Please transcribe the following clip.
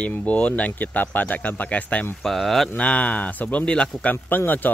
Timbun dan kita padatkan pakai stamper. Nah, sebelum dilakukan pengecoran